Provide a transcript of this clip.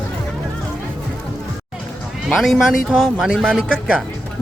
Money money 拖，money money 吉㗎。